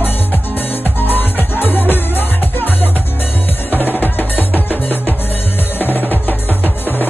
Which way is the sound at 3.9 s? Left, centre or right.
Left.